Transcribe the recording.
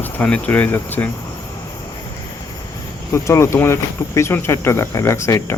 স্থানে চলে যাচ্ছে। তো চলো তোমাদেরকে একটু পেছন সাইডটা দেখায়, ব্যাক সাইডটা।